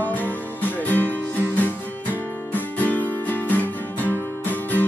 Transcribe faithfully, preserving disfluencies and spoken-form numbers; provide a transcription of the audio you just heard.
Trace.